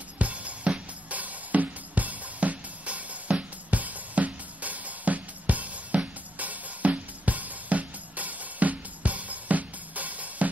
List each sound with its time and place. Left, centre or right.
0.2 s music: right